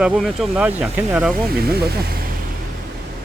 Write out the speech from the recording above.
보면 좀 나아지지 않겠냐라고 믿는 거죠.